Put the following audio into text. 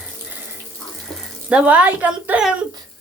Давай, контент!